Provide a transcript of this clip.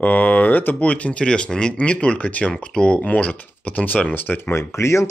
Это будет интересно не только тем, кто может потенциально стать моим клиентом.